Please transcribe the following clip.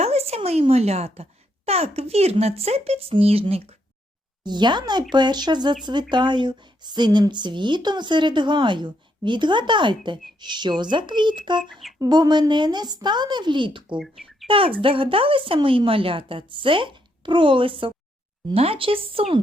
Здогадалися, мої малята? Так, вірно, це підсніжник. Я найперша зацвітаю синим цвітом серед гаю. Відгадайте, що за квітка, бо мене не стане влітку. Так, здогадалися, мої малята, це пролісок. Наче сонце.